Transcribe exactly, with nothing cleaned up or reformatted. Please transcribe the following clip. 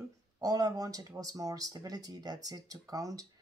All I wanted was more stability, that's it, to count.